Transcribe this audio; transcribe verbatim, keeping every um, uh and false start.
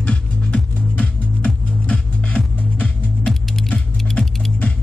(no speech)